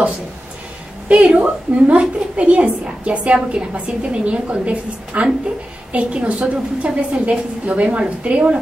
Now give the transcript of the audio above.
12. Pero nuestra experiencia, ya sea porque las pacientes venían con déficit antes, es que nosotros muchas veces el déficit lo vemos a los 3 o los